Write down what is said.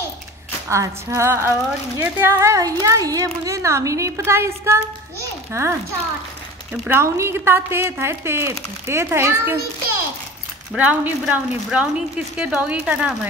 अच्छा, और ये क्या है भैया? ये मुझे नाम ही नहीं पता इसका। हाँ, ब्राउनी का तेत है, तेत तेत है इसके। Brownie brownie brownie किसके डॉगी का नाम है?